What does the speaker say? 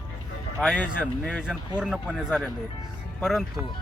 आयोजन नियोजन पूर्णपणे झालेलं आहे, परंतु.